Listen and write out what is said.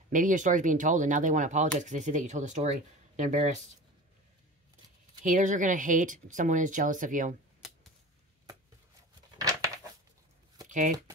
Maybe your story's being told and now they want to apologize because they see that you told a story. They're embarrassed. Haters are going to hate. Someone is jealous of you. Okay?